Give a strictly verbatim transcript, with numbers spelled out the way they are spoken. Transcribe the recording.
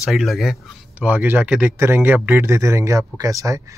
Side लगे हैं, तो आगे जाके देखते रहेंगे, अपडेट देते रहेंगे आपको कैसा है।